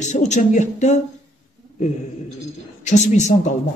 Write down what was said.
O cəmiyyətdə kasıb insan qalmaz.